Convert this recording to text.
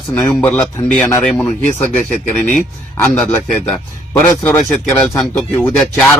नोव्हेंबरला थंडी येणार आहे, म्हणून हे सगळे शेतकऱ्यांनी अंदाज लक्षात घ्यायचा. परत सर्व शेतकऱ्याला सांगतो की उद्या 4.